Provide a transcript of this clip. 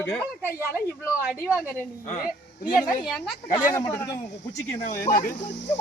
கையால இவ்வளவு அடி வாங்குற நீ. நீ எல்லாம் என்னத்துக்கு கல்யாணம் பண்றதுக்கு உங்க குச்சிக்கு என்ன என்னது? குச்சி.